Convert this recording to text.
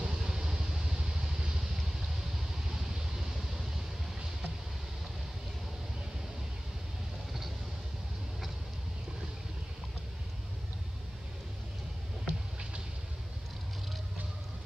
(no speech)